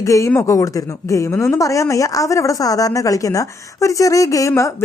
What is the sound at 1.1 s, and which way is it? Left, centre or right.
A woman's voice, left.